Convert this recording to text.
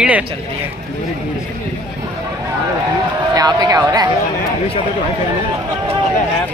भीड़ चल रही है। यहाँ पे क्या हो रहा है?